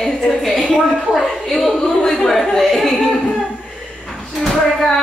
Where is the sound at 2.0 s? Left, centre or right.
Centre.